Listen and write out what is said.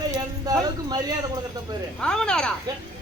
எந்த அளவுக்கு மரியாதை கொடுக்கறத பேரு. மாமனாரா?